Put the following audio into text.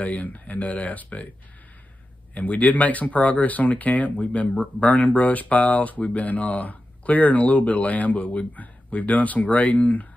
In that aspect. And we did make some progress on the camp. We've been burning brush piles. We've been clearing a little bit of land, but we've done some grading.